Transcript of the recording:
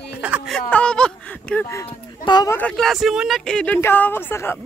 Tawa. Tawa ka klase mo nak eh. Doon ka hawak sa.